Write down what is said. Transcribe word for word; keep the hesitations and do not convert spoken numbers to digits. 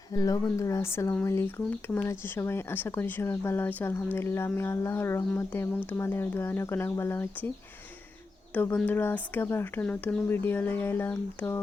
Hello বন্ধুরা, আসসালামু আলাইকুম। কেমন আছো সবাই? আশা করি সবাই ভালো আছো। আলহামদুলিল্লাহ, আমি আল্লাহর রহমতে এবং তোমাদের দোয়া অনেক অনেক ভালো আছি। তো বন্ধুরা, আজকে আবার একটা নতুন ভিডিও লই এলাম। তো।